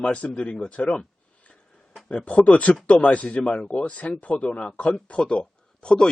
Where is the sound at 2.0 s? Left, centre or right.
Centre.